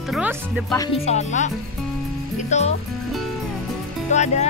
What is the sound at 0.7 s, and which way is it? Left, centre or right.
Speech, centre.